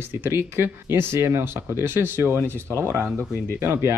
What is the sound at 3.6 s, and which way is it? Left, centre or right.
Speech, right.